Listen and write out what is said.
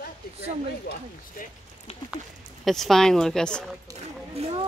It's fine, Lucas. No.